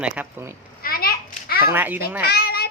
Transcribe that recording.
หน่อยครับตรงนี้ อันนี้ ข้างหน้าอยู่ข้างหน้า เด็กชายอะไร